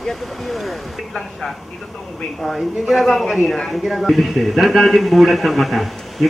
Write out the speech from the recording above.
Get to feel her. Wink lang siya, hindi totoong wink. Yung ginagawa mo kanina, yung ginagawa Bilis eh. Dahan-dahan yung mulat ng mata. Yung